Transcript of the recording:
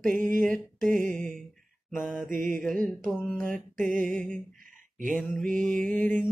പെയ്യട്ടെ, നദികൾ പൊങ്ങട്ടെ, എൻ വീടിൻ.